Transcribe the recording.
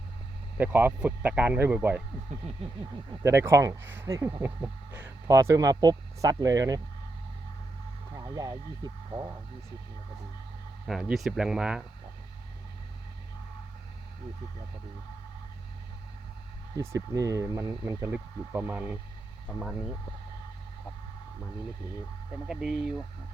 ไปขอฝึกตะการไว้บ่อยๆ จะได้คล่อง พอซื้อมาปุ๊บซัดเลยคราวนี้ หาใหญ่20พอ20แล้วก็ดี 20แรงม้า 20แล้วก็ดี 20นี่มันจะลึกอยู่ประมาณนี้ครับประมาณนี้ไม่ถึงนี้ แต่มันก็ดีอยู่